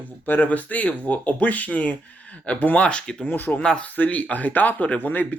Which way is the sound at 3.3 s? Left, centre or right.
Left.